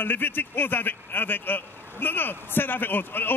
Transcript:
Lévitik 11 avèk, non, non, 7 avèk 11.